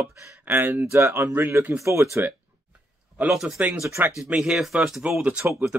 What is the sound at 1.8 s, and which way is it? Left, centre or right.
Speech, right.